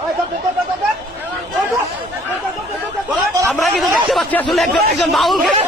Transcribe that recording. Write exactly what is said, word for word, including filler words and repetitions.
আমরা কিন্তু দেখতে পাচ্ছি আসলে একজন একজন বাউলকে।